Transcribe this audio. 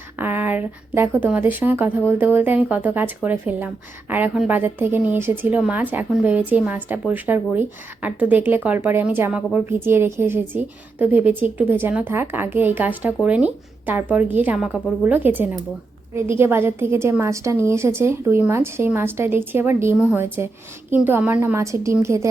আর দেখো তোমাদের সঙ্গে কথা বলতে বলতে আমি কত কাজ করে ফেললাম। আর এখন বাজার থেকে নিয়ে এসেছিল মাছ, এখন ভেবেছি এই মাছটা পরিষ্কার করি। আর তো দেখলে কলপারে আমি জামা কাপড় ভিজিয়ে রেখে এসেছি, তো ভেবেছি একটু ভেজানো থাক, আগে এই কাজটা করে নিই, তারপর গিয়ে জামা কাপড়গুলো কেচে নেব। এদিকে বাজার থেকে যে মাছটা নিয়ে এসেছে রুই মাছ, সেই মাছটায় দেখছি আবার ডিমও হয়েছে, কিন্তু আমার না মাছের ডিম খেতে